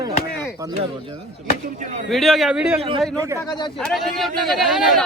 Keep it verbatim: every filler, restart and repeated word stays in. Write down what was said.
Video घ्या, video घ्या. नाही, नोट नका द्यायची.